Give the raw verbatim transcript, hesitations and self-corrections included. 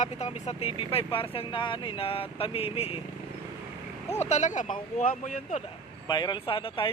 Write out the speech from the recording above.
Malapit na kami sa T V five, para siyang na ano eh, na tamimi eh. Oo talaga, makukuha mo yun doon. Viral sana tayo.